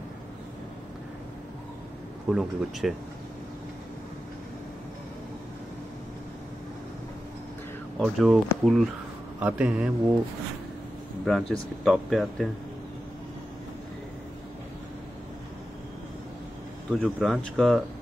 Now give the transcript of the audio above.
फूलों के गुच्छे। और जो फूल आते हैं वो ब्रांचेस के टॉप पे आते हैं। तो जो ब्रांच का